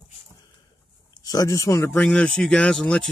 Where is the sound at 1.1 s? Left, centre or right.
Centre.